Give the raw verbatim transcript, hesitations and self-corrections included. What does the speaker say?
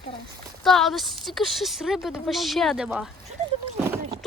Та, але стільки щось риби воще нема.